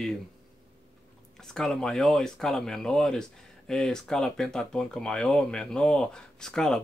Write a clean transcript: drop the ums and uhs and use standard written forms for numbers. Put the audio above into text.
Escala maior, escala menores, escala pentatônica maior, menor, escala